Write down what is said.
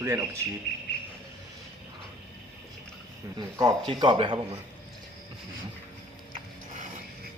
ทุเรียนอบชีส กรอบชีสกรอบเลยครับผม